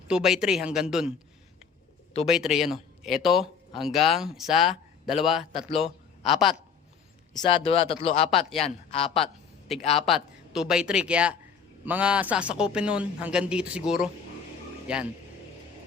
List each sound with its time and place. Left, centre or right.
0.1 s speech: centre
2.2 s a man's voice: centre
7.3 s speech: centre
9.2 s a sound: centre
10.1 s speech: centre